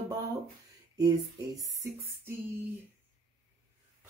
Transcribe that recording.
Above is a 60.